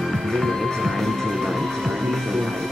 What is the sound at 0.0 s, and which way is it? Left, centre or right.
Music, centre.